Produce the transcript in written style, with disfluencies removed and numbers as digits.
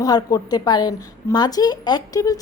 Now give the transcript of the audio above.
করতে পারেন। মাঝে 1 টেবিল